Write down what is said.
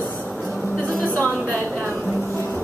This is a song that